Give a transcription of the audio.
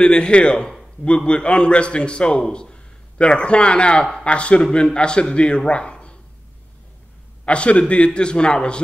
In hell with unresting souls that are crying out, I should have did right. I should have did this when I was